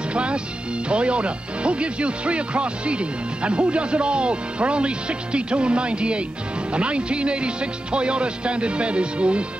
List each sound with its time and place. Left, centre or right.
0.1 s speech: right